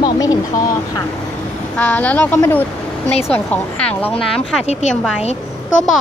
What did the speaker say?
มองไม่เห็นท่อค่ะ แล้วเราก็มาดูในส่วนของอ่างรองน้ำค่ะที่เตรียมไว้ตัวบ่อ